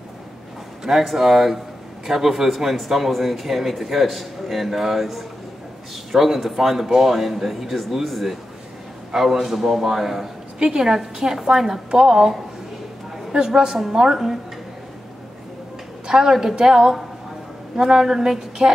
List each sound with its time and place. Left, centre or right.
1.1 s a man's voice: centre
10.6 s speech: centre
16.1 s speech: centre